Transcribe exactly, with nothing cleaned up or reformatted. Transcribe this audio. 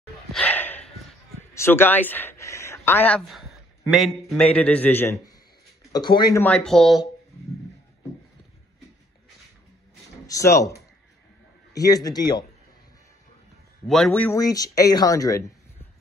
So guys, I have made, made a decision. According to my poll, so here's the deal. When we reach eight hundred,